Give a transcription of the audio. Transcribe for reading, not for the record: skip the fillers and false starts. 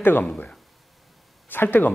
데가 없는 거야. 살 데가.